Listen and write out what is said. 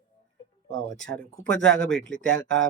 वा वा, छान. खूपच जागा भेटली त्या काळामध्ये.